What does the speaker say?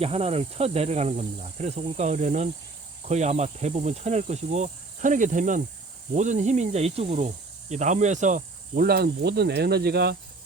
하나를 쳐 내려가는 겁니다. 그래서 올가을에는 거의 아마 대부분 쳐낼 것이고, 쳐내게 되면 모든 힘이 이제 이쪽으로, 이 나무에서 올라온 모든 에너지가